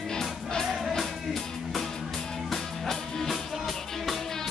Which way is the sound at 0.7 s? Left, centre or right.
Centre.